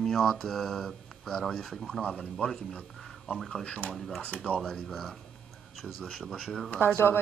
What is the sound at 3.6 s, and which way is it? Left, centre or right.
Speech, left.